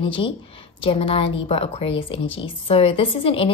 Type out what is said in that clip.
Energy, Gemini, Libra, Aquarius energy. So this is an energy.